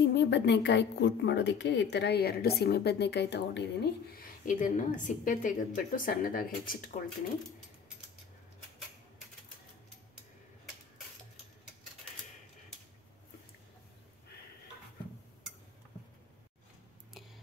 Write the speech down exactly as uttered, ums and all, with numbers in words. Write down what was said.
ಸೀಮೆ ಬದನೆಕಾಯಿ ಕೂಟ್ ಮಾಡೋದಕ್ಕೆ ಈ ಥರ ಎರಡು ಸೀಮೆ ಬದನೆಕಾಯಿ ತೊಗೊಂಡಿದ್ದೀನಿ. ಇದನ್ನು ಸಿಪ್ಪೆ ತೆಗೆದ್ಬಿಟ್ಟು ಸಣ್ಣದಾಗಿ ಹೆಚ್ಚಿಟ್ಕೊಳ್ತೀನಿ.